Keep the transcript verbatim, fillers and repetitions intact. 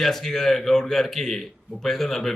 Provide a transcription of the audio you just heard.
యాసకి గౌడ్ గారికి ముప్పై ఐదు నలభై.